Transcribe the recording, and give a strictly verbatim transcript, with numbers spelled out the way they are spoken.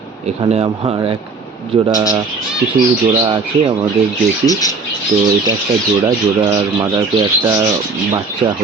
এখানে আমার এক জোড়া, কিছু জোড়া আছে আমাদের জেপি। তো এটা একটা জোড়া, জোড়ার মাদার পেয়ারটা বাচ্চা।